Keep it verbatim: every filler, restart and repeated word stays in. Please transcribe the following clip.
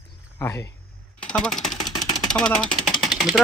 आहे. थांबा थांबा थांबा. मित्रांनो.